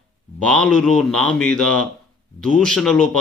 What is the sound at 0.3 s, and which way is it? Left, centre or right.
Speech, centre.